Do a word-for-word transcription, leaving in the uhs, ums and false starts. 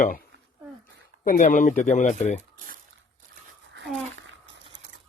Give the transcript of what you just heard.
ഇപ്പൊ എന്താ നമ്മളെ മുറ്റത്ത് നമ്മൾ നട്ടത്?